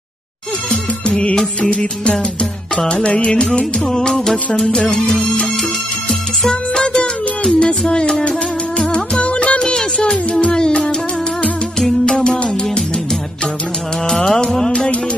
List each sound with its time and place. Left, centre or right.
1.6 s music: left; by 4.9 s centre
6.5 s music: left
9.2 s music: left
9.6 s music: left
12.1 s music: left
14.1 s music: centre